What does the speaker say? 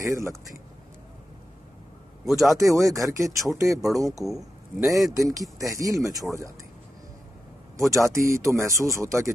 ढेर लगती। वो जाते हुए घर के छोटे बड़ों को नए दिन की तहवील में छोड़ जाती। वो जाती तो महसूस होता कि।